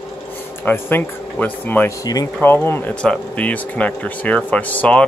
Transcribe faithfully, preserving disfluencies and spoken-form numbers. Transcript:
I think with my heating problem, it's at these connectors here. If I solder